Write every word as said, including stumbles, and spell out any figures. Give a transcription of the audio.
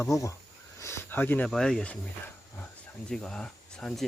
보고 확인해 봐야겠습니다. 아, 산지가 산지.